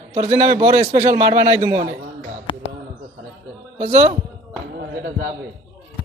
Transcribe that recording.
তোর জন্য আমি বড় স্পেশাল মাঠ বানাই দেবো অনেক, বুঝছো? যেটা যাবে।